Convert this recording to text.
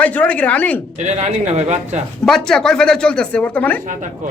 ভাই, জোড়াটা কি রানিং? এটা রানিং না ভাই, বাচ্চা। বাচ্চা কয় ফেদার চলতেছে বর্তমানে? 7-8।